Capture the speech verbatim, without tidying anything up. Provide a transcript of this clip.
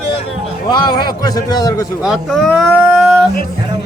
কইছে দুই হাজার কইছে। কত?